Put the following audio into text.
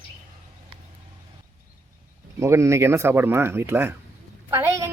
மோகன், இன்னைக்கு என்ன சாப்பாடுமா வீட்டில்? பழைய.